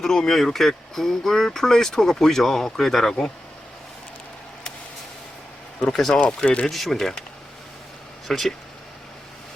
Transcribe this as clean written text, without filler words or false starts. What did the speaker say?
들어오면 이렇게 구글 플레이 스토어가 보이죠. 업그레이드하라고. 이렇게 해서 업그레이드 해주시면 돼요. 설치.